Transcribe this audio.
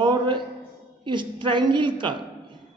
और इस ट्रायंगल का।